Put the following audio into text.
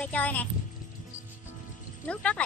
Chơi nè. Nước rất là.